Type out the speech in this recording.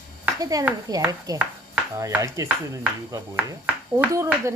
최대한 이렇게 얇게. 아, 얇게 쓰는 이유가 뭐예요? 오돌오돌.